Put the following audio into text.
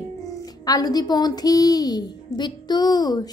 आलू दी पौंथी, बित्तू।